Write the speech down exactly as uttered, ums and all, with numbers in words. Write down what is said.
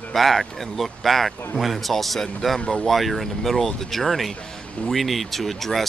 Back and look back when it's all said and done. But while you're in the middle of the journey, we need to address.